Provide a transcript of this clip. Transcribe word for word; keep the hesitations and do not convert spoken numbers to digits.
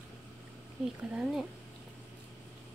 いい子だね。